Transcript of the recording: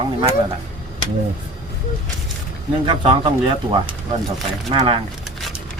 นี่มากแล้วล่ะ อืม 1กับ2ต้องเหลือตัววันต่อไปมาลาง